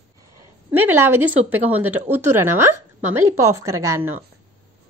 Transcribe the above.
මේ වෙලාවේදී සුප් එක හොඳට උතුරනවා. මම ලිප ඔෆ් කරගන්නවා.